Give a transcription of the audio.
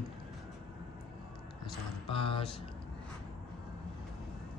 That's are the bars.